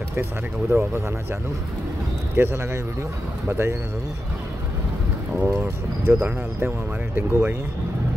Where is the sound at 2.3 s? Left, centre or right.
Right.